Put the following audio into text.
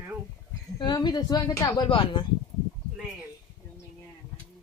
เออมีแต่สวนเขาเจ้าเบิดบ่อนนะ แม่น ยังไม่ง่ายนะ